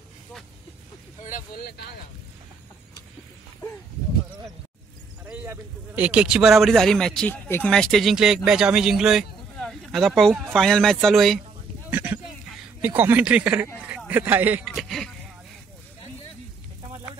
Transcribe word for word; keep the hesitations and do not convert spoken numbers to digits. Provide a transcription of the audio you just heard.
एक एकची बराबरी झाली मॅचची. एक मॅच ते जिंकले, एक मॅच आम्ही जिंकलोय. आता पाहू, फायनल मॅच चालू आहे. मी कॉमेंट्री करत आहे.